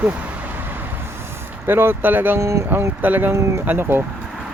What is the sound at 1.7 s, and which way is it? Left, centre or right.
Speech, right.